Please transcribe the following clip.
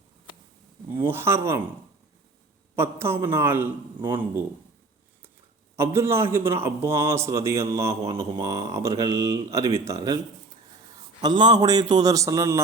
முஹர்ரம் 10ஆம் நாள் நோன்பு. அப்துல்லாஹிப்னு அப்பாஸ் ரதியல்லாஹு அன்ஹுமா அவர்கள் அறிவித்தார்கள், அல்லாஹுடைய தூதர் ஸல்லல்லாஹு